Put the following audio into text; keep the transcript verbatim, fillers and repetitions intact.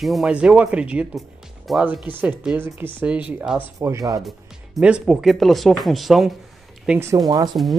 Mas eu acredito, quase que certeza, que seja aço forjado. Mesmo porque pela sua função tem que ser um aço muito